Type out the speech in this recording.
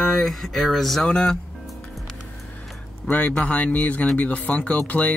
Arizona. Right behind me is going to be the Funko place.